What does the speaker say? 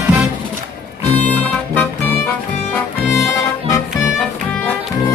(no speech)